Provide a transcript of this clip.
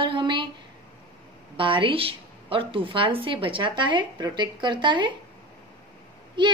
हमें बारिश और तूफान से बचाता है, प्रोटेक्ट करता है?